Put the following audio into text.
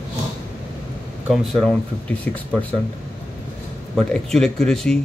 Comes around 56%, but actual accuracy